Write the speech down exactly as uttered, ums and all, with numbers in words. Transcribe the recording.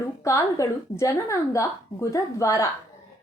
ಕಾಲುಗಳು, ಜನನಾಂಗ, ಗುದದ್ವಾರ.